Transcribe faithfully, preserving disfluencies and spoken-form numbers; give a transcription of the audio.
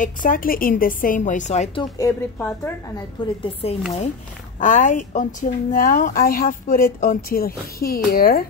Exactly in the same way. So I took every pattern and I put it the same way. I, until now, I have put it until here.